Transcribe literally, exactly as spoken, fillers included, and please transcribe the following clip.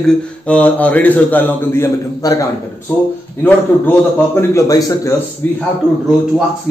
Radius എടുത്താൽ നമുക്ക് എന്ത് ചെയ്യാൻ പറ്റും? വരക്കാൻ വേണ്ടി പറ്റും. So in order to draw the perpendicular bisectors, we have to draw two.